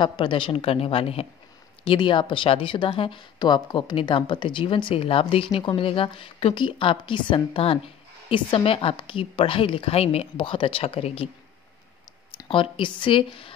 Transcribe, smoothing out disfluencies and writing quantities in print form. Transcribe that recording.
प्रदर्शन करने वाले हैं। यदि आप शादीशुदा हैं तो आपको अपने दाम्पत्य जीवन से लाभ देखने को मिलेगा, क्योंकि आपकी संतान इस समय आपकी पढ़ाई लिखाई में बहुत अच्छा करेगी और इससे।